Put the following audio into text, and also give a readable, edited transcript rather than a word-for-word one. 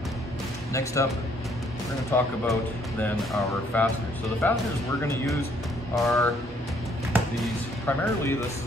Next up, we're going to talk about then our fasteners. So the fasteners we're going to use are these, primarily this